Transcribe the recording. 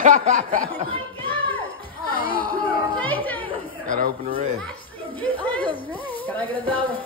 Oh my God. Got to open the red. Can I get a dollar?